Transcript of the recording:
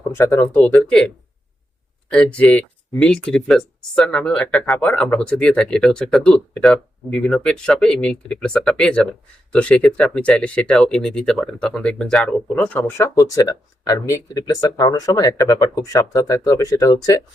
সাধারণত ওদেরকে যে মিল্ক রিপ্লেসার নামেও একটা খাবার আমরা হচ্ছে দিয়ে থাকি। এটা হচ্ছে একটা দুধ, এটা বিভিন্ন পেট শপে এই মিল্ক রিপ্লেসারটা পেয়ে যাবেন। তো সেক্ষেত্রে আপনি চাইলে সেটাও এনে দিতে পারেন, তখন দেখবেন যে আর ওর কোনো সমস্যা হচ্ছে না। আর মিল্ক রিপ্লেসার খাওয়ানোর সময় একটা ব্যাপার খুব সাবধান থাকতে হবে, সেটা হচ্ছে